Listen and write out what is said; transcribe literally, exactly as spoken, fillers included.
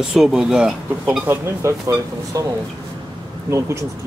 Особо, да. Только по выходным, так, по этому самому. Но он Кучинский.